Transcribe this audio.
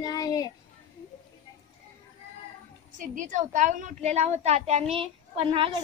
आहे. सिद्धी चवताळून उठलेला होता. त्याने पन्हाळगड.